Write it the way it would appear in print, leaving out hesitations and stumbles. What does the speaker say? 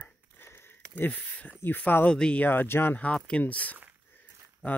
If you follow the John Hopkins